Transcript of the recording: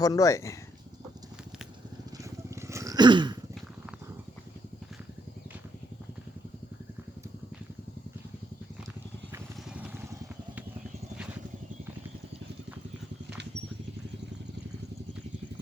ทนด้วย